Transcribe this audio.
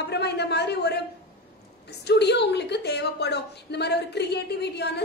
அப்புறமா இந்த மாதிரி ஒரு ஸ்டுடியோ உங்களுக்கு தேவைப்படும். இந்த மாதிரி ஒரு கிரியேட்டிவிட்டியான.